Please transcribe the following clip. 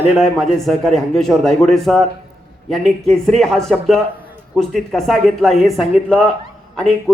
आलेला आहे. माझे सहकारी हंगेश्वर धायगुडे सर यांनी केसरी हा शब्द कुस्तीत कसा घेतला हे सांगितलं आणि.